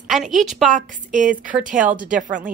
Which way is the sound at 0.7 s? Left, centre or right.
Right.